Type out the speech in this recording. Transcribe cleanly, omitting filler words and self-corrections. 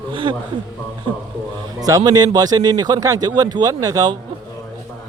สามเณรบ่อชนินนี่ค่อนข้างจะอ้วนท้วนนะครับ